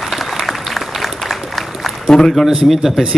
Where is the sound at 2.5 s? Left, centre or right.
Centre.